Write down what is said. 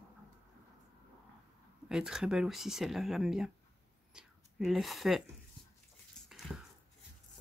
Elle est très belle aussi celle-là, j'aime bien l'effet.